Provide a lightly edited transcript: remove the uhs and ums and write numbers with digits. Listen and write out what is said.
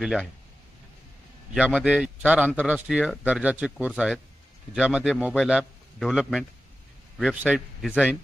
आहे. यामध्ये चार आंतरराष्ट्रीय दर्जाचे कोर्स आहेत, ज्यामध्ये mobile app development, website design.